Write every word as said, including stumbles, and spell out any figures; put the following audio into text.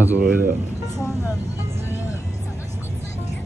揃いだよね。そうなんです。